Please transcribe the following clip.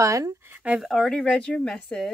I've already read your message.